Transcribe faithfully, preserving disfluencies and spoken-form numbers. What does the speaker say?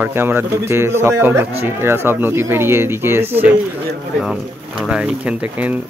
আমরা দিতে সক্ষম হচ্ছি। এরা সব নদী পেরিয়ে এদিকে এসছে এবং আমরা এইখান থেকে।